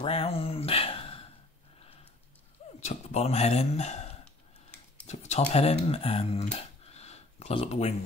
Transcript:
Round, tuck the bottom head in, tuck the top head in, and close up the wings.